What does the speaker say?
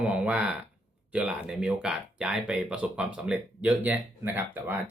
มองว่าเจอราร์ดเนี่ยมีโอกาสย้ายไปประสบความสำเร็จเยอะแยะนะครับ แต่ว่า